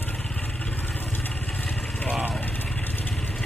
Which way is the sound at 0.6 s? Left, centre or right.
Left.